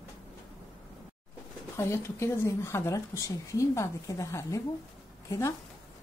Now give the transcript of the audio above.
خيطته كده زي ما حضراتكم شايفين. بعد كده هقلبه كده.